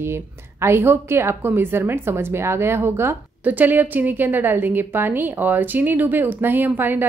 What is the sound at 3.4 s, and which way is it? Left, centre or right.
A woman's voice, right.